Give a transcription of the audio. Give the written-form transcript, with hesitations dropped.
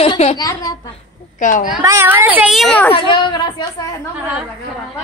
Garrapata. Vaya, ahora seguimos. Salió gracioso ese nombre, ¿verdad?